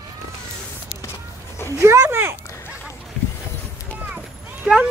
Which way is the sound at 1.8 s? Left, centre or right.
Right.